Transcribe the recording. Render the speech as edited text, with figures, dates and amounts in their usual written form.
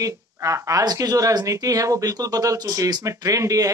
आज की जो राजनीति है वो बिल्कुल बदल चुकी है। इसमें ट्रेंड ये है।